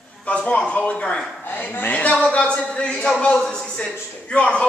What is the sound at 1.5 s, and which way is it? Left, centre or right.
A man's voice, left.